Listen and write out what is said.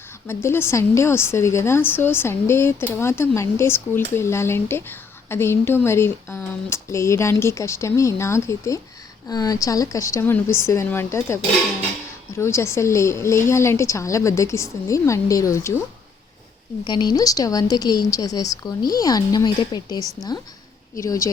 మధ్యలో సండే వస్తుంది కదా, సో సండే తర్వాత మండే స్కూల్కి వెళ్ళాలంటే అదేంటో మరి లేయడానికి కష్టమే. నాకైతే చాలా కష్టం అనిపిస్తుంది అనమాట. తర్వాత రోజు అసలు లేయాలంటే చాలా బద్దకిస్తుంది మండే రోజు. ఇంకా నేను స్టవ్ అంతా క్లీన్ చేసేసుకొని అన్నం అయితే పెట్టేసిన ఈరోజు.